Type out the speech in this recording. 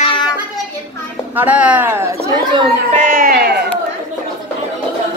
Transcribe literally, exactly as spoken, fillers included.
好了，请准备。